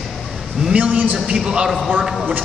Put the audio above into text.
Millions of people out of work, which